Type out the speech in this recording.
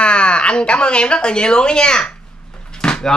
Anh cảm ơn em rất là nhiều luôn đó nha.